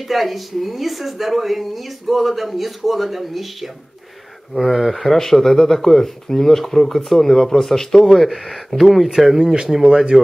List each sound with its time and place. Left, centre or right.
0.1 s a woman's voice: centre
4.6 s speech: centre
9.4 s speech: centre